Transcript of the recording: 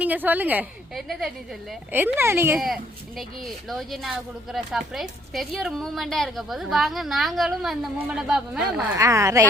நீங்க சொல்லுங்க. என்ன தண்ணி சொல்லு? என்ன நீங்க? இன்னைக்கு லோஜினா கொடுக்குற சர்ப்ரைஸ் பெரிய ஒரு மூமெண்டா இருக்க போது, வாங்க நாங்களும் அந்த மூமெண்ட்டை பார்ப்போமே. ரைட்.